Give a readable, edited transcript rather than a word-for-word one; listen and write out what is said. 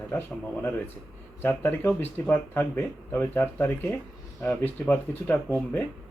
থাকার সম্ভাবনা রয়েছে। 4 তারিখেও বৃষ্টিপাত থাকবে, তবে 4 তারিখে বৃষ্টিপাত কিছুটা কমবে।